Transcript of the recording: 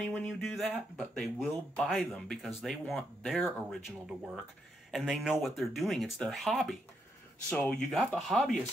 When you do that, but they will buy them because they want their original to work and they know what they're doing. It's their hobby. So you got the hobbyist.